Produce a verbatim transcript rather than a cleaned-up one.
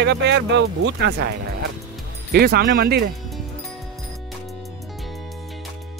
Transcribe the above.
जगह पे यार भूत कहाँ से आएगा यार, क्योंकि सामने मंदिर है।